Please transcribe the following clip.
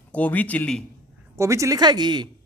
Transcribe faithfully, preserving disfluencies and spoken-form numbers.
गोभी चिल्ली, गोभी चिल्ली खाएगी?